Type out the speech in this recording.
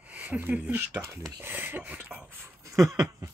Familie Stachlich baut auf.